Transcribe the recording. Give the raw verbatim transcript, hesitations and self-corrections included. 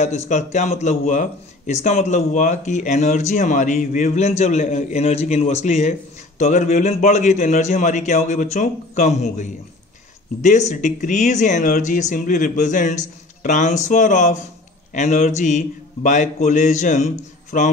तो इसका क्या मतलब हुआ? इसका मतलब हुआ कि एनर्जी हमारी वेवलेंथ जब एनर्जी के इन्वर्सली है, तो अगर वेवलेंथ बढ़ गई तो एनर्जी हमारी क्या हो गई बच्चों? कम हो गई है। This decrease in energy simply represents transfer of energy by collision from।